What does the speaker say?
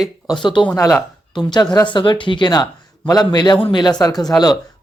असं तो म्हणाला. तुमच्या घरात सगळं ठीक आहे ना? मला मेल्याहून मेल्यासारखं झालं.